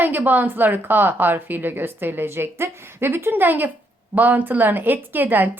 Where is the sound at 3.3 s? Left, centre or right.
Right.